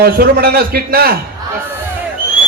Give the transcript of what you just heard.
ಶುರು ಮಾಡೋಣ ಸ್ಕಿಟ್ನ.